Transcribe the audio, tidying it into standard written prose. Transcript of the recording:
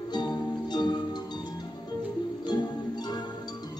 (no speech)